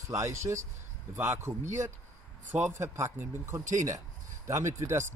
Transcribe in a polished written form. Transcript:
Fleisches vakuumiert vorm Verpacken in den Container. Damit wird das